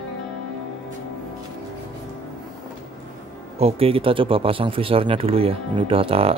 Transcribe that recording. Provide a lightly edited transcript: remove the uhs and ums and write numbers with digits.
Oke, kita coba pasang visornya dulu ya. Ini udah tak